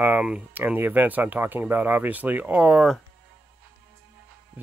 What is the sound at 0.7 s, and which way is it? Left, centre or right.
Speech, right.